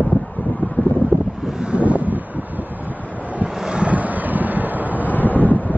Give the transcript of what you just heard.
(no speech)